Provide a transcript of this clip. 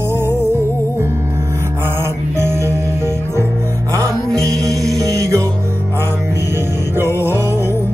Amigo, amigo, amigo home.